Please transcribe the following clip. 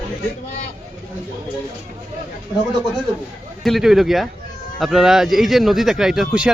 Facility হইল গিয়া আপনারা এই যে নদী দেখা, এটা কুশিয়ারা।